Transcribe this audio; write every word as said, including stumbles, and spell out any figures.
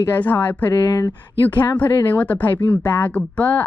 You guys how I put it in. You can put it in with a piping bag, but